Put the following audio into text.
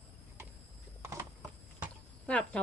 ภาพเถา